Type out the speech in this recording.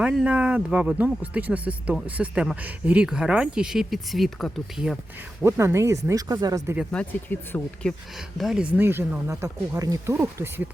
Два в одному акустична система. Рік гарантії, ще й підсвітка тут є. От на неї знижка зараз 19%. Далі знижено на таку гарнітуру, хтось.